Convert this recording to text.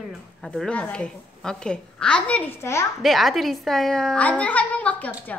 아들로? 오케이. 나 말고. 오케이. 아들 있어요? 네, 아들 있어요. 아들 한 명밖에 없죠?